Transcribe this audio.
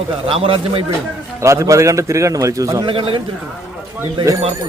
ఒక రామరాజ్యం అయిపోయింది. రాత్రి 10 గంటలు తిరగండి మరి చూద్దాం. 12 గంటల కానీ తిరుగుతున్నాం. దీంట్లో ఏ మార్పు.